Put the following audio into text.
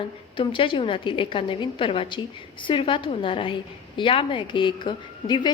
तुमच्या जीवनातील एका नवीन पर्वाची सुरुवात होणार आहे. यामागे एक दिव्य.